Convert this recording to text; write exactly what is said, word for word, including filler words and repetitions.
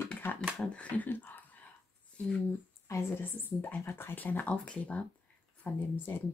Karten drin. Also das sind einfach drei kleine Aufkleber von demselben.